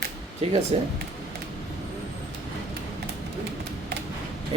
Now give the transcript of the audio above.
ঠিক আছে।